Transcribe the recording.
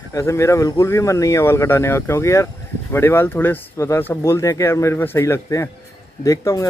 ऐसे मेरा बिल्कुल भी मन नहीं है बाल कटाने का, क्योंकि यार बड़े बाल थोड़े पता सब बोलते हैं कि यार मेरे पे सही लगते हैं। देखता हूँ।